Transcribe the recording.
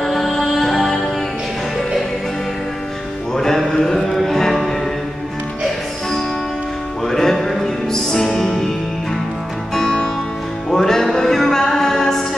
Whatever happens, whatever you see, whatever your eyes.